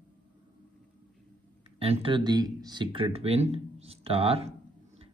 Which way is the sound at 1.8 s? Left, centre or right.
Right.